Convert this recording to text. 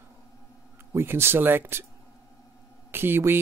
We can select Kiwi.